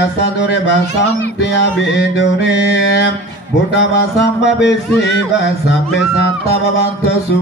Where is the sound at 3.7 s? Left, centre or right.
Left.